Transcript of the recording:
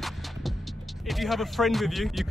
If you have a friend with you, you